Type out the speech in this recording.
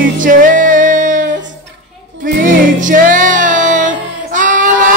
Peaches, peaches.